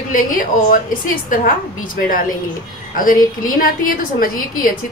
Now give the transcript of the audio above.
लेंगे और इसे इस तरह बीच में डालेंगे। अगर ये क्लीन आती है तो समझिए कि अच्छी।